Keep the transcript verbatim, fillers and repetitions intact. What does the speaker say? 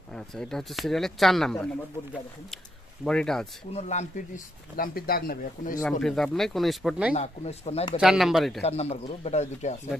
আচ্ছা, এটা হচ্ছে সিরিয়ালের চার নাম্বার। চার নাম্বার বডিটা দেখেন, বডিটা আছে, কোনো লাম্পির লাম্পির দাগ নেবে, কোনো লাম্পির দাগ নাই, কোনো স্পট নাই। না, কোনো স্পট নাই। চার নাম্বার এটা। চার নাম্বার গরু, ব্যাটারি দুটো আছে।